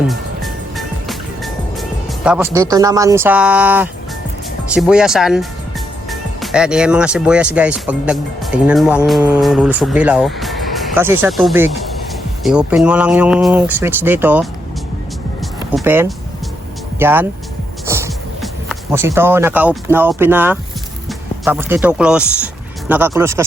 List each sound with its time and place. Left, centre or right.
0.1 s music: centre
1.8 s speech: centre
15.7 s speech: centre